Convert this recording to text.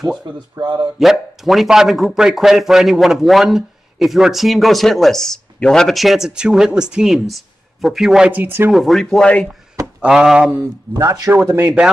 Just for this product. Yep, 25 in group break credit for any one of one. If your team goes hitless, you'll have a chance at 2 hitless teams for PYT2 of replay. Not sure what the main balance.